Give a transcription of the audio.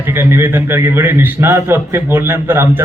ठिकाणी निवेदन कर, एवढे निष्णात वक्ते बोलल्यानंतर आमच्या.